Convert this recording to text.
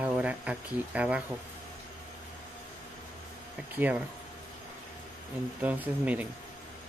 Ahora aquí abajo. Aquí abajo. Entonces miren.